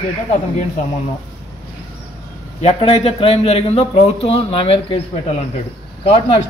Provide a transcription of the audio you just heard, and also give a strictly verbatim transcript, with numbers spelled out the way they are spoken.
అతనికి ఏంటి సంబంధం? ఎక్కడైతే క్రైమ్ జరిగిందో ప్రభుత్వం నా మీద కేసు పెట్టాలంటాడు. కాబట్టి నాకు.